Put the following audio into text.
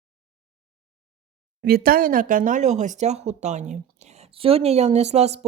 Вітаю на каналі «У гостях у Тані». Сьогодні я внесла.